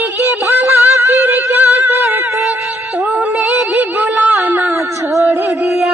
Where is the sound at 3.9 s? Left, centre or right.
Right.